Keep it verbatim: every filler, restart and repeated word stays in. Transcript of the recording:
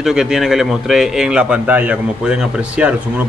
Que tiene que le mostré en la pantalla, como pueden apreciar, son unos